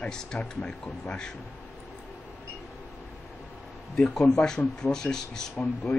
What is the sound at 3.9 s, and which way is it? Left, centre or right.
Speech, centre.